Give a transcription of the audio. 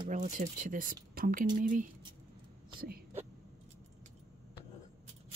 Relative to this pumpkin, maybe? Let's see.